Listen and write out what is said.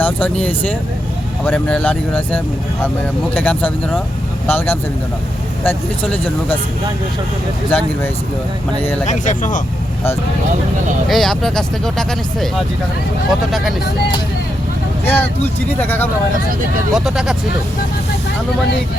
গামছা নিয়ে এসে আবার এমনি লাড়ি করে আছে, মুখে গামছা বিন্দু, লাল গামছা বিন্দু, প্রায় 30-40 জন লোক আছে। জাহাঙ্গীর ভাই ছিল, মানে এই এলাকার। এই আপনার কাছ থেকেও টাকা নিচ্ছে? কত টাকা নিচ্ছে? কত টাকা ছিল? আনুমানিক।